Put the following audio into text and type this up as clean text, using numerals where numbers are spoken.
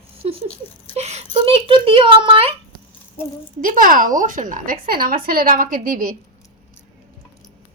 তুমি একটু দিও আমায়। দিবা? ও শোনা, দেখছেন আমার ছেলেরা আমাকে দিবে।